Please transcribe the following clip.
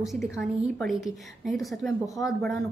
दिखानी ही पड़ेगी, नहीं तो सच में बहुत बड़ा।